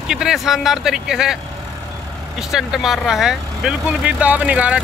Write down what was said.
कितने शानदार तरीके से स्टंट मार रहा है, बिल्कुल भी दाब नहीं खा रहा।